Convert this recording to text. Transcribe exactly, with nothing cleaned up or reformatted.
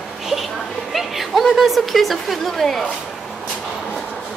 Oh my god, it's so cute, it's a Fruit Loop eh.